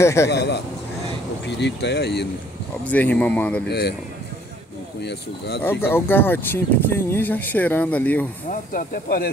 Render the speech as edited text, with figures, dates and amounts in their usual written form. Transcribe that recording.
Lá, lá. O perigo tá aí, né? Olha o bezerrinho mamando ali. É. Não conhece o gado. Olha o garrotinho pequenininho já cheirando ali. Ó. Ah, tá, até parece.